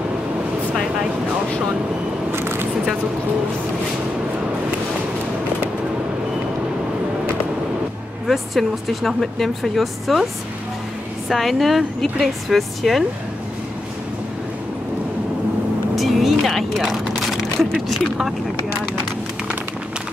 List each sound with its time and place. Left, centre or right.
2.3 s squish: right
8.3 s speech: centre
11.2 s speech: centre
16.0 s music: centre
17.3 s vehicle: centre